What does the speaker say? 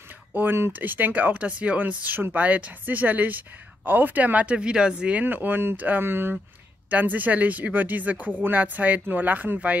Und ich denke auch, dass wir uns schon bald sicherlich auf der Matte wiedersehen und dann sicherlich über diese Corona-Zeit nur lachen, weil